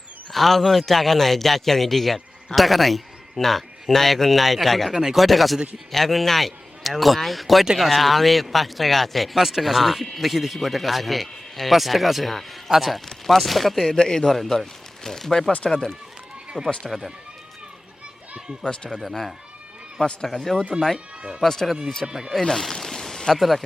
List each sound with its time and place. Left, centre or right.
0.3 s a man's voice: centre
13.9 s speech: centre
18.6 s speech: left
20.2 s speech: centre
21.2 s speech: right
21.4 s speech: centre
22.0 s speech: centre
22.4 s speech: centre
22.8 s a sound: centre